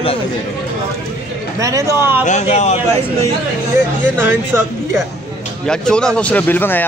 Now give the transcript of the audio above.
मैंने तो आपको दे दिया। नहीं, ये नाइंसाफी है। यार 1400 सिर्फ बिल बनाया।